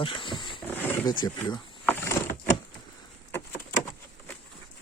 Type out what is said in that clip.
Nöbet yapıyor.